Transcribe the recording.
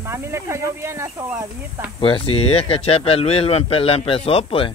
Mami le cayó bien la sobadita. Pues sí, es que Chepe Luis la empezó, pues.